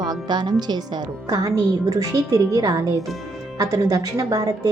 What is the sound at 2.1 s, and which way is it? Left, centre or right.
Speech, right.